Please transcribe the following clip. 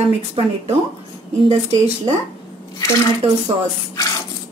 Mix பண்ணிட்டோம். இந்த ஸ்டேஜில் டொமேட்டோ சாஸ்.